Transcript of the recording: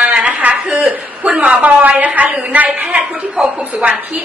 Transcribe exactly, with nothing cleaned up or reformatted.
นะคะ คือคุณหมอบอยนะคะ หรือนายแพทย์พุทธิพงษ์ภูมิสุวรรณที่